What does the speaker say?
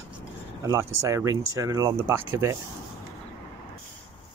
And like I say, a ring terminal on the back of it.